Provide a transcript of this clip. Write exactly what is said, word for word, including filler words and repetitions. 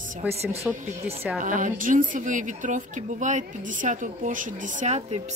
восемьсот пятьдесят. А, джинсовые ветровки бывают пятьдесят по шестьдесят.